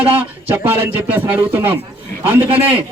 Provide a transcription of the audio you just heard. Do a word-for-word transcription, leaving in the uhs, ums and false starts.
చెప్పాలని చెప్పేసి అడుగుతున్నాం. అందుకనే.